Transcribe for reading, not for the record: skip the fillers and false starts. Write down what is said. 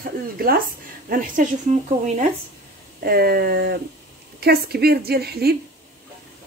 ال glace غنحتاجو في المكونات كاس كبير ديال الحليب.